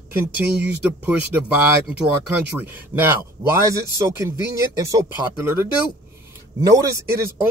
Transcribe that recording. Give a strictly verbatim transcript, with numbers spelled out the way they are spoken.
Continues to push divide into our country. Now, why is it so convenient and so popular to do? Notice it is only